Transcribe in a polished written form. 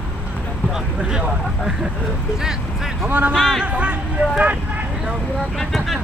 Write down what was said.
Aman, aman.